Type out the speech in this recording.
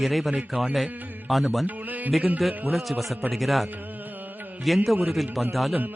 இறைவனைக் காண அனுமன் மிகுந்த உணர்ச்சி வசப்படுகிறார். எந்த உருவில் வந்தாலும்.